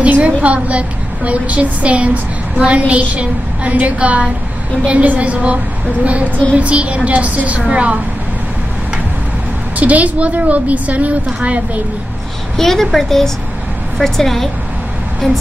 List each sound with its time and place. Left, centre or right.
0.0 s a woman's voice: right
9.8 s a woman's voice: right
12.5 s a woman's voice: centre